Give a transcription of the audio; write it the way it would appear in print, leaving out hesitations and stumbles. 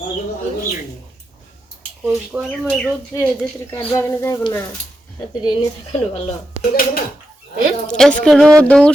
ওই গরমে রোদ দিয়ে যেতে কাঠ বাগানে যাইব না, তাতে এনে থাকানো ভালো। আজকে রোদ।